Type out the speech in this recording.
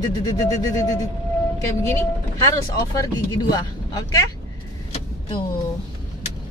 Kayak begini harus over gigi 2. Oke? Tuh.